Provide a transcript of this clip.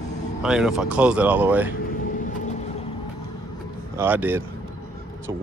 I don't even know if I closed that all the way. Oh, I did. It's a